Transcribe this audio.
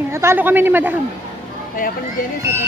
Natalo kami ni Madam. Kaya pala Jenny, sa